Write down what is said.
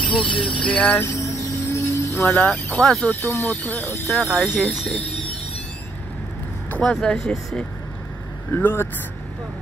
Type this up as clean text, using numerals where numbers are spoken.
Pour le péage. Voilà, trois automoteurs AGC. 3 AGC. L'autre.